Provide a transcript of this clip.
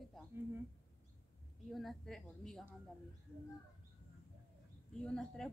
Y unas tres hormigas andan, mira. Y unas tres.